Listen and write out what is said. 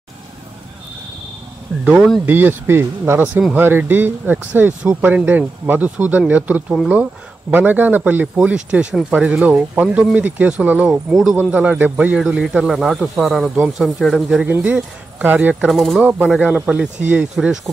Dhone DSP Narasimha Reddy, excise superintendent Madhusudan నేతృత్వంలో Banaganapalli police station పరిధిలో 19 కేసులలో 377 లీటర్ల నాటుసారాను ధ్వంసం చేయడం జరిగింది. కార్యక్రమంలో బనగానపల్లి సిఐ సురేష్ కుమార్.